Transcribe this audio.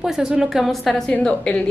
Pues eso es lo que vamos a estar haciendo el